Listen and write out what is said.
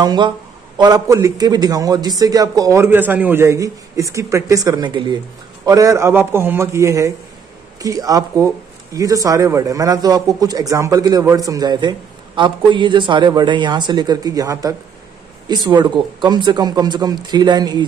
आऊंगा और आपको लिख के भी दिखाऊंगा, जिससे कि आपको और भी आसानी हो जाएगी इसकी प्रैक्टिस करने के लिए। और यार अब आपको होमवर्क ये है कि आपको ये जो सारे वर्ड है, मैंने तो आपको कुछ एग्जाम्पल के लिए वर्ड समझाए थे, आपको ये जो सारे वर्ड है यहाँ से लेकर के यहाँ तक, इस वर्ड को कम से कम 3 लाइन।